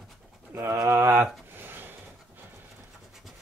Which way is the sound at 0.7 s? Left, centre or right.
Right.